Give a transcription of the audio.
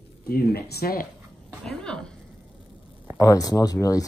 Do you mix it? I don't know. Oh, it smells really